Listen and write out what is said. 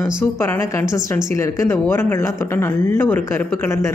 சூப்பரான கன்சிஸ்டன்சியில் இருக்குது. இந்த ஓரங்கள்லாம் தொட்டால் நல்ல ஒரு கருப்பு கலரில்.